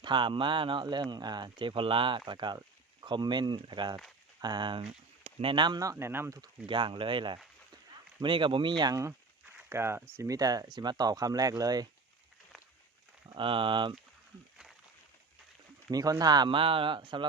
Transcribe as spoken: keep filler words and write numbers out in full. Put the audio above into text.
ถามมาเนาะเรื่องอ่าเจพอลล่าแล้วก็คอมเมนต์แล้วก็อ่าแนะนำเนาะแนะนำทุกๆอย่างเลยแหละ มื้อนี้ก็บ่มีหยัง ก็สิมีแต่สิมาตอบคำแรกเลย เอ่อ มีคนถามมาเนาะสำหรับ